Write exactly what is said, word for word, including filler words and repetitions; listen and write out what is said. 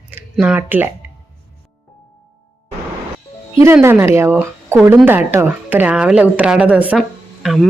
നാട്ടിലെ. ഇതെന്താണെന്നറിയാവോ? കൊളുന്താട്ടോ. ഇപ്പം രാവിലെ ഉത്രാട ദിവസം അമ്മ.